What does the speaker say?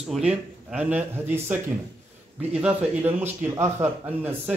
المسؤولين عن هذه الساكنة. بالإضافة إلى المشكل الآخر أن.